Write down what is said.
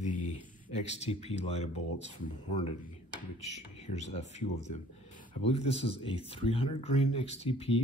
The XTP line of bullets from Hornady, which here's a few of them. I believe this is a 300 grain XTP.